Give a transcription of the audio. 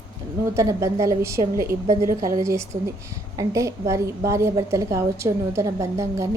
నూతన బంధాల విషయంలో ఇబ్బందులు కలగజేస్తుంది. అంటే వారి భార్యాభర్తలు కావచ్చు, నూతన బంధం కానీ.